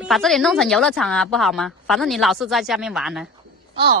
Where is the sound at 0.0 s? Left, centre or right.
Centre.